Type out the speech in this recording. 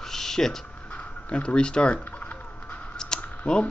Shit. Gonna have to restart. Well,